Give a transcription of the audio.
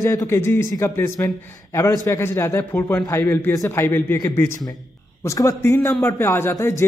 जाए तो KGEC का placement average package रहता है 4.5 LPA से 5 LPA के बीच में। उसके बाद 3 नंबर पे आ जाता है।